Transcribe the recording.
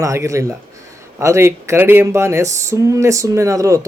ಆಗಿರಲಿಲ್ಲ. ಆದರೆ ಈ ಕರಡಿ ಎಂಬ ಆನೆ ಸುಮ್ಮನೆ ಸುಮ್ಮನೆನಾದರೂ.